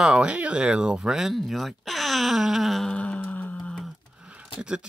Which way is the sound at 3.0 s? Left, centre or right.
Left.